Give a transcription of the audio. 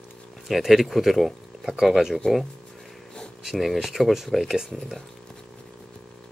예, 대리 코드로 바꿔가지고 진행을 시켜볼 수가 있겠습니다.